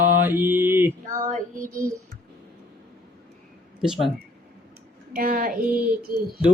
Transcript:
E ดออีดี This one. ดออีดี Do.